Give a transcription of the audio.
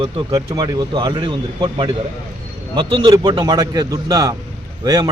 ಇವತ್ತು ಖರ್ಚು ಮಾಡಿ ಇವತ್ತು ಆಲ್ರೆಡಿ ಒಂದು ರಿಪೋರ್ಟ್ ಮಾಡಿದ್ದಾರೆ. ಮತ್ತೊಂದು ರಿಪೋರ್ಟ್ನ ಮಾಡೋಕ್ಕೆ ದುಡ್ಡನ್ನ ವ್ಯಯ.